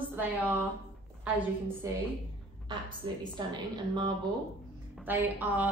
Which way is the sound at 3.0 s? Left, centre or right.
Centre.